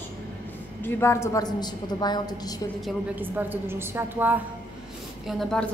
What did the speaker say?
Drzwi bardzo, bardzo mi się podobają. Taki świetlik ja lubię, jak jest bardzo dużo światła. I one bardzo